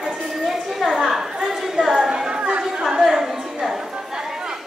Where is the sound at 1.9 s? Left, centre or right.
Right.